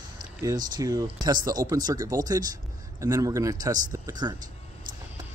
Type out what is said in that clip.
Is to test the open circuit voltage, and then we're going to test the current.